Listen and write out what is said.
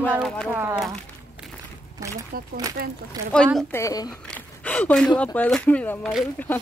Maruca. No está contento, Cervantes. Hoy no va a poder dormir la Maruca.